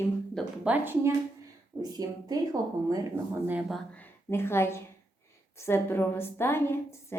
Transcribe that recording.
До побачення, усім тихого, мирного неба. Нехай все проростає, все.